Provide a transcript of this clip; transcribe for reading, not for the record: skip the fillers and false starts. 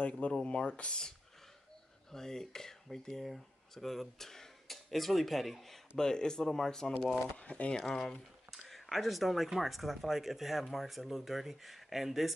Like little marks, like right there. It's really petty, but it's little marks on the wall, and I just don't like marks because I feel like if it had marks, it looked dirty. And this